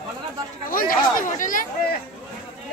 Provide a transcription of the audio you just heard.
হোটেলে।